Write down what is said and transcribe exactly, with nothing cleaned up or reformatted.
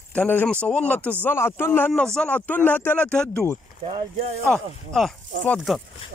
أنا مصور لك الزلعه كلها، ان الزلعه كلها ثلاث هدود. تعال جاي. آه آه تفضل.